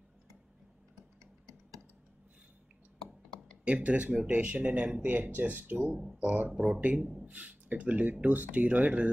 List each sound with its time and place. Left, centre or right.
3.6 s speech: right
5.1 s speech: right
6.5 s speech: right